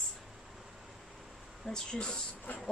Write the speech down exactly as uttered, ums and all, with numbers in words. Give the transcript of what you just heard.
Let's just